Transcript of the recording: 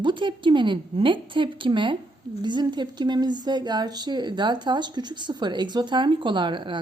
Bu tepkimenin net tepkime, bizim tepkimemizde gerçi delta H küçük sıfır egzotermik olarak.